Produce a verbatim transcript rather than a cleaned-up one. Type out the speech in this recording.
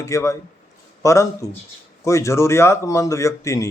કહેવાય. પરંતુ કોઈ જરૂરિયાતમંદ વ્યક્તિની.